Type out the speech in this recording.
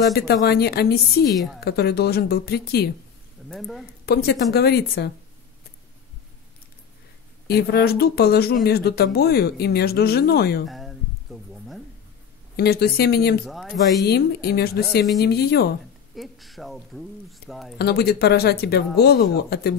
Обетование о Мессии, который должен был прийти. Remember? Помните, там говорится: «И вражду положу между тобою и между женою, и между семенем твоим и между семенем ее. Оно будет поражать тебя в голову, а ты